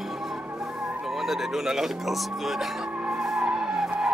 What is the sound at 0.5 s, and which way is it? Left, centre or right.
Speech, centre.